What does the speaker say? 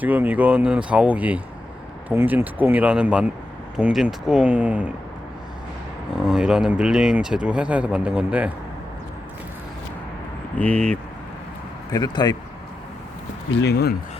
지금 이거는 4호기 동진특공이라는 밀링 제조 회사에서 만든 건데, 이 bed 타입 밀링은